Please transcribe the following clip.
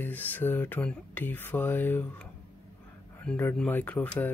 Is 2500 microfarad.